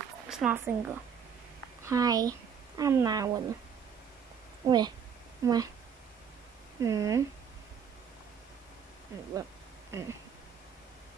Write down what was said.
It's not single. Hi, I'm not one. Wait, wait.